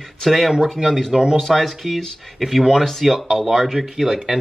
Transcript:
Today I'm working on these normal size keys. If you want to see a larger key like